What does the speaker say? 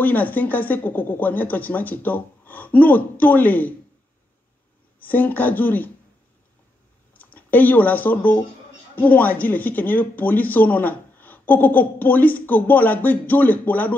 Yina Senkase kokokoko míatɔ tsimatsitɔwo. Ne woto le Senkaduri eye wòle asɔ ɖo pont dzi le fi ke míabe polisiwo nɔna. Kokoko polisi ko gbɔ la gbe dzo le kpo la ɖo.